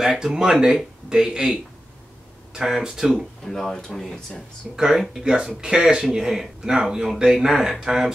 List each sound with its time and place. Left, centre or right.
0.0 s speech: centre
3.4 s speech: centre
4.7 s speech: centre